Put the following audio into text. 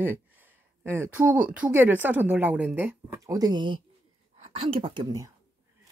두 개를 썰어 놓으려고 그랬는데 오뎅이 한 개밖에 없네요.